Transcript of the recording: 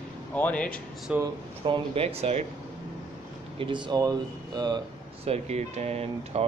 On it. So from the back side it is all circuit and how.